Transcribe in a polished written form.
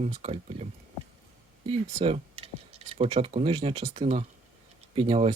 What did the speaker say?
Скальпелем. І все. Спочатку нижня частина піднялась.